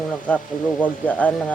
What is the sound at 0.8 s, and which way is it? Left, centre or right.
Speech, centre.